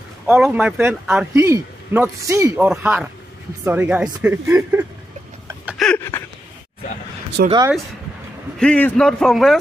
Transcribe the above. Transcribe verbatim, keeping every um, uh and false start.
All of my friends are he, not she or her. Sorry guys. So guys, he is not from West.